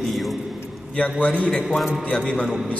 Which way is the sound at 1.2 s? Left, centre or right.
Left.